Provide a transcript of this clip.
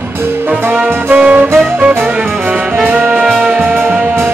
(no speech)